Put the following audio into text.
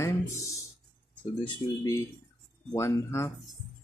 Times, so this will be 1/2.